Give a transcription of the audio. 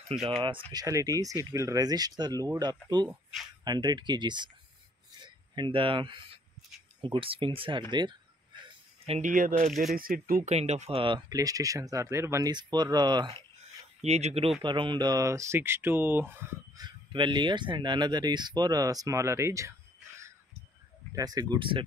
The speciality is it will resist the load up to 100 kgs, and the good swings are there. And here there is a two kind of playstations are there. One is for age group around 6 to 12 years, and another is for smaller age. That's a good set.